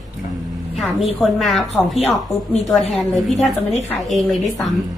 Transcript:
อืม ค่ะ มีคนมาของพี่ออกปุ๊บมีตัวแทนเลย พี่แทบจะไม่ได้ขายเองเลยด้วยซ้ำ